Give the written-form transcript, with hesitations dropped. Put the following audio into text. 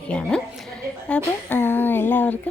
അപ്പം എല്ലാവർക്കും.